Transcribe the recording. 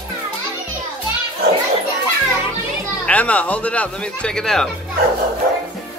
Emma, hold it up. Let me check it out.